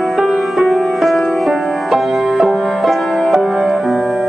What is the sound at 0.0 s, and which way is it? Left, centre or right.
Music, centre.